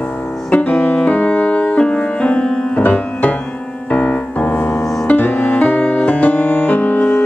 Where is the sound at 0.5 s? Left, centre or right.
Left.